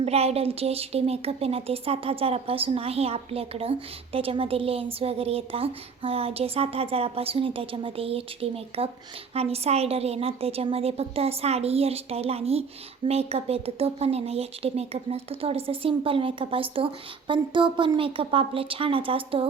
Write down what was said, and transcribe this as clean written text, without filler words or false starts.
ब्रायडलचे HD makeup आहे ना, ते 7,000पासून आहे आपल्याकडं. त्याच्यामध्ये लेन्स वगैरे येतात, जे 7,000पासून आहे त्याच्यामध्ये HD makeup. आणि सायडर आहे ना, त्याच्यामध्ये फक्त साडी, हेअरस्टाईल आणि मेकअप येतो. तो पण आहे ना HD makeup नसतो, थोडंसं सिम्पल मेकअप असतो, पण तो पण मेकअप आपला छानच असतो.